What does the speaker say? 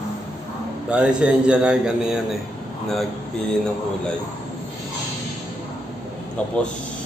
Bali si Angel ay ano yan eh, nagpili ng kulay. Tapos,